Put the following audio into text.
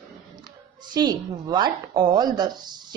See what all the